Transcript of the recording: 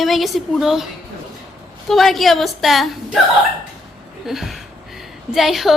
নেমে গেছি পুরো। তোমার কি অবস্থা? যাই হোক।